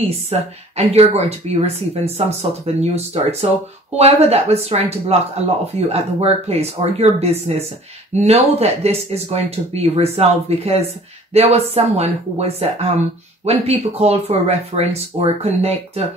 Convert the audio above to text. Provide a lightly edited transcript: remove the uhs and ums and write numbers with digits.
And you're going to be receiving some sort of a new start. So whoever that was trying to block a lot of you at the workplace or your business, know that this is going to be resolved, because there was someone who was, when people call for reference or connect